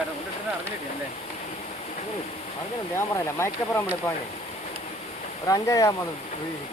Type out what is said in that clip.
അറിഞ്ഞില്ല, ഞാൻ പറയില്ല. മയക്കപ്പുറം വിളിപ്പാഞ്ഞേ ഒരു 5:30 ആകുമ്പോൾ.